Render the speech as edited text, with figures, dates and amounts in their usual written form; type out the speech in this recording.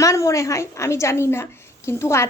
আমার মনে হয়, আমি জানি না, কিন্তু।